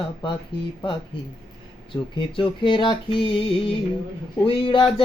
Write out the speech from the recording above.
পাখি পাখি চোখে চোখে রাখি, উইড়া।